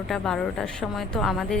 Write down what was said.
12টার সময় তো আমাদের।